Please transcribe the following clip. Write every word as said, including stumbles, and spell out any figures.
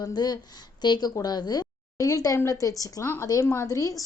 வந்து தேய்க்கக்கூடாது. வெயில் டைமில் தேய்ச்சிக்கலாம். அதே மாதிரி.